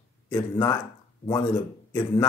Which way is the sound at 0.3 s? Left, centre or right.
Centre.